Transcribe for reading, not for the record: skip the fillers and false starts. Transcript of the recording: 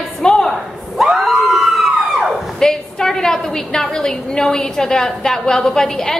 S'mores. They've started out the week not really knowing each other that well, but by the end